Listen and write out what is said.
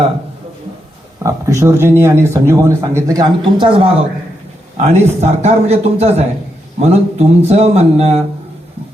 किशोरजींनी आणि संजू भाऊनी सांगितलं की आम्ही तुमचाच भाग आहोत आणि सरकार म्हणजे तुमचंच आहे, म्हणून तुमचं म्हणणं.